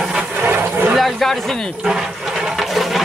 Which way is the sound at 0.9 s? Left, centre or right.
Centre.